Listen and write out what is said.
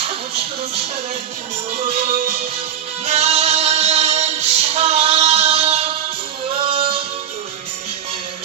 바보처럼 살아도 난 참.